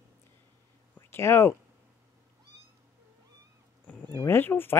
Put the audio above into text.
Watch out. Lorenzo.